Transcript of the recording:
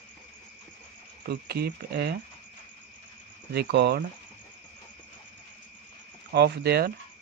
To keep a record of their।